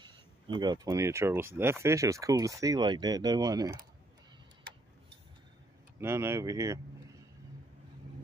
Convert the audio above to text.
I got plenty of turtles. That fish was cool to see like that, though, wasn't it? None over here.